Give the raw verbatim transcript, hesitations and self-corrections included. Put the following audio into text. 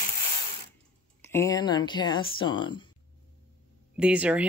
And I'm cast on. These are